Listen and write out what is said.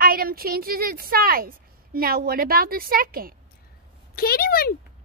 Item changes its size. Now what about the second? Katie went.